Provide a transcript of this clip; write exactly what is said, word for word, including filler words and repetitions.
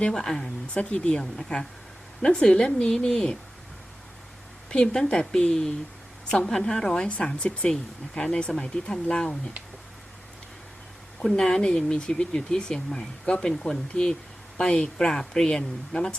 ได้ว่าอ่านซะทีเดียวนะคะ หนังสือเล่มนี้นี่ พิมพ์ตั้งแต่ปี สองพันห้าร้อยสามสิบสี่ นะคะ ในสมัยที่ท่านเล่าเนี่ย คุณน้าเนี่ยยังมีชีวิตอยู่ที่เชียงใหม่ ก็เป็นคนที่ไปกราบเรียนนมัส